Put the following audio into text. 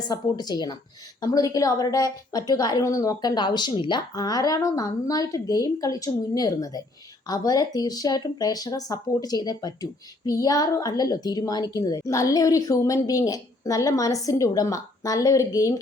Support ചെയ്യണം. നമ്മളൊരിക്കലും അവരുടെ മറ്റു കാര്യങ്ങളൊന്നും നോക്കേണ്ട ആവശ്യമില്ല. ആരാണോ നന്നായിട്ട് ഗെയിം കളിച്ച് മുന്നേറുന്നത് അവരെ തീർച്ചയായിട്ടും പ്രേക്ഷകർ സപ്പോർട്ട് ചെയ്തേ പറ്റൂ. PR അല്ലല്ലോ തീരുമാനിക്കുന്നത്. നല്ലൊരു ഹ്യൂമൻ ബീങ്, നല്ല മനസ്സിന്റെ ഉടമ, നല്ലൊരു ഗെയിം.